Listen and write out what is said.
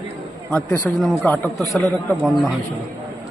আত্মীয় স্বজনের মুখে 78 সালের একটা বন্যা হয়েছিল।